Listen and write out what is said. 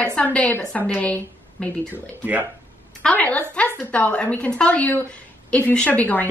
It someday, but someday may be too late. Yeah. All right, let's test it though, and we can tell you if you should be going.